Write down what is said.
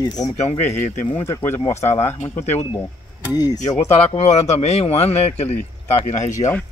Como que é um guerreiro, tem muita coisa pra mostrar lá, muito conteúdo bom. Isso. E eu vou estar lá comemorando também um ano, né, que ele tá aqui na região.